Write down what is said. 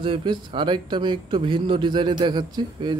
Piece. আরেকটা আমি একটু ভিন্ন ডিজাইনে দেখাচ্ছি। এই।